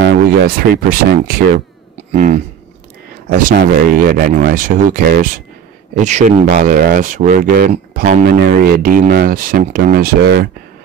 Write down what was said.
We got 3% cure. That's not very good anyway, so who cares? It shouldn't bother us. We're good. Pulmonary edema symptom is there.